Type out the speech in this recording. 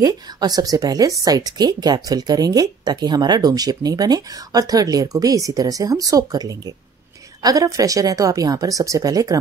और सबसे पहले साइड्स के गैप फिल करेंगे ताकि हमारा डोम शेप नहीं बने, और थर्ड लेयर को भी इसी तरह से हम सोक कर लेंगे। अगर आप फ्रेशर हैं तो आप यहाँ पर सबसे पहले क्रम।